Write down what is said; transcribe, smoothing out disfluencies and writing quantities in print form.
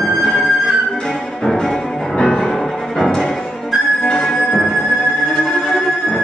(no speech)